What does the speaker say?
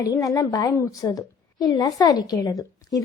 ನನ್ನ ಬಾಯಿ ಮುಚ್ಸೋದು, ಇಲ್ಲ ಸಾರಿ ಕೇಳೋದು.